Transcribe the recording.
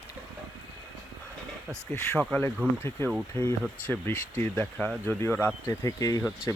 আজকে সকালে ঘুম থেকে উঠেই হচ্ছে বৃষ্টির দেখা, যদিও রাত্রে থেকেই হচ্ছে।